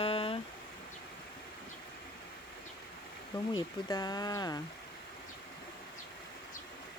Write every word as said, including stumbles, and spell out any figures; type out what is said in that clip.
너무 예쁘다.